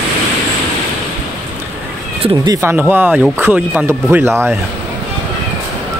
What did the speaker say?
这种地方的话，游客一般都不会来。